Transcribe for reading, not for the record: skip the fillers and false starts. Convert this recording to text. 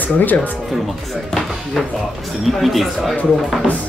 見ちゃいますか？プロマックス。あ、ちょっと見ていいですか？プロマックス。